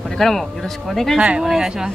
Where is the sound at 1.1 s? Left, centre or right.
Right.